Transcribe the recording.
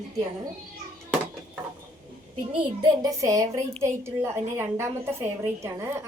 ആണ്. പിന്നെ ഇത് എന്റെ ഫേവറേറ്റ് ആയിട്ടുള്ള, എന്റെ രണ്ടാമത്തെ ഫേവറേറ്റ് ആണ്.